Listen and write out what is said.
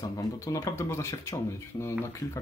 Wam, bo to naprawdę można się wciągnąć na kilka.